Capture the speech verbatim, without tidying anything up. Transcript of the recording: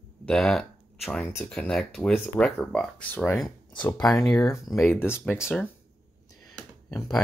That trying to connect with Rekordbox, right? So Pioneer made this mixer, and Pioneer